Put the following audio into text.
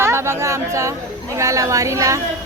बाबा बघा आमचा निघाला वारीला.